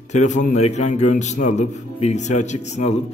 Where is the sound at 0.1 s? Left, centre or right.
Left.